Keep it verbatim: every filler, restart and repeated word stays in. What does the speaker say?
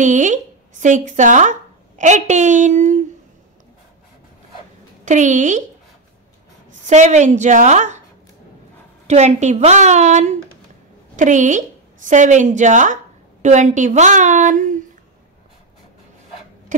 Three six are eighteen. Three seven ja twenty-one. Three seven ja twenty-one.